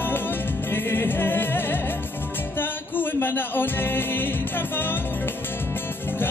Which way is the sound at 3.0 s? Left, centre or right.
Left.